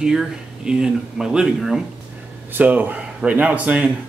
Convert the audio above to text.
Here in my living room. So right now it's saying